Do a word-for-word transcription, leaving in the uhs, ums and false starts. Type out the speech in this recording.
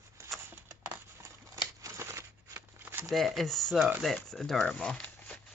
That is so, that's adorable.